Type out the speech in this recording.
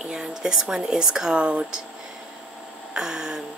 And this one is called